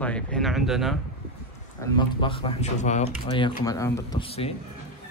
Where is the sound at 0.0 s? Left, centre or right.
Centre.